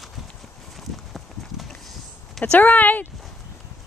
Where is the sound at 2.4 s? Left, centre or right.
Left.